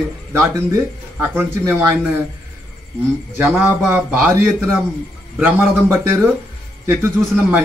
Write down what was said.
దాటింది. అక్కడ నుంచి మేము ఆయన జనాభా భారీ ఎత్తున బ్రహ్మరథం పట్టారు. చెట్టు చూసిన.